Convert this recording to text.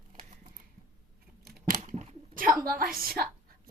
Camdan aşağı.